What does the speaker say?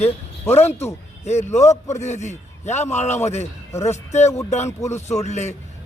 परंतु हे लोकप्रतिनिधी या मावळामध्ये रस्ते उड्डाण पूल सोडले.